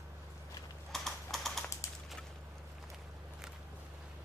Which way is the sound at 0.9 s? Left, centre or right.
Centre.